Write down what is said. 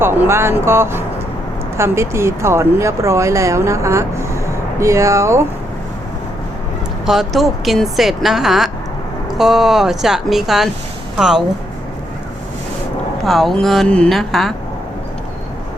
ของบ้านก็ ทำพิธีถอนเรียบร้อยแล้วนะคะ เดี๋ยว พอธูปกินเสร็จนะคะ ก็จะมีการเผา เงินนะคะ